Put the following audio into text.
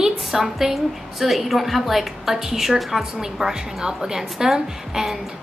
Need something so that you don't have like a t-shirt constantly brushing up against them and